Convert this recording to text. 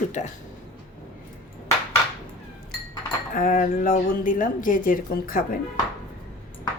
কিছুটা। আর লবণ দিলাম, যে যেরকম খাবেন।